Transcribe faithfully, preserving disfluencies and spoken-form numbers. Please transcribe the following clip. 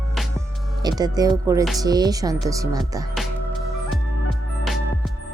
এটাতেও করেছে সন্তোষী মাতা।